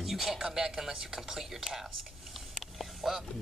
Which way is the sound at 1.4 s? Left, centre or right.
Centre.